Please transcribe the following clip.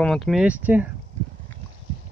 От місці.